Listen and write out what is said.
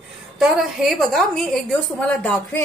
तर हे बघा, मी एक दिवस तुम्हाला दाखवेन.